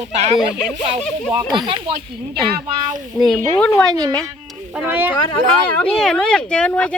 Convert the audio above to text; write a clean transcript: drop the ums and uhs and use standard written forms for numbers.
ตาบ่เห็นเว้ากูบอกว่าคันบ่จริงอย่าเว้า นี่บูหน่วยนี่ไหมป้าน้อยอะนี่หนูอยากเจอหน่วย